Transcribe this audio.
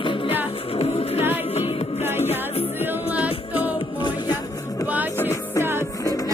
Українка, я сила то моя, бачиться земля.